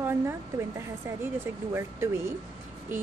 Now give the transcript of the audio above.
20 SRD, dus ik doe er twee.